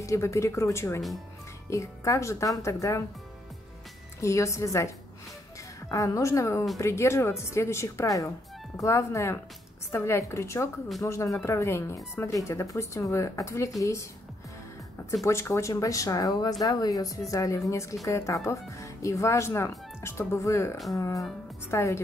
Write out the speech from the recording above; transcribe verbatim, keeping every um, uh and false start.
Каких-либо перекручиваний. И как же там тогда ее связать? А нужно придерживаться следующих правил. Главное — вставлять крючок в нужном направлении. Смотрите, допустим, вы отвлеклись, цепочка очень большая у вас, да, вы ее связали в несколько этапов, и важно, чтобы вы э, ставили